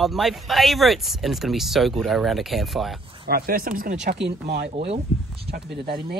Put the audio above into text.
Of my favorites, and it's going to be so good around a campfire. All right, first I'm just going to chuck in my oil. Just chuck a bit of that in there.